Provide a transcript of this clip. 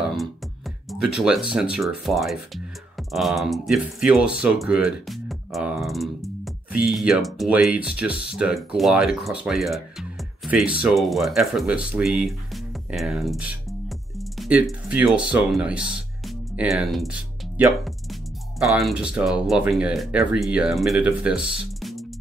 The Gillette Sensor 5. It feels so good. The blades just glide across my face so effortlessly, and it feels so nice. And yep, I'm just loving every minute of this.